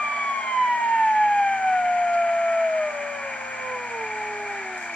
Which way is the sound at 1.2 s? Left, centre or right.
Centre.